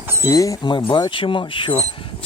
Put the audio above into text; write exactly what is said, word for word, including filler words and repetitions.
І ми бачимо, що